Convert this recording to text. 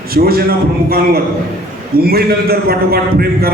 शिवसेना प्रमुखांवर मुंबईनंतर पाठोपाठ प्रेम.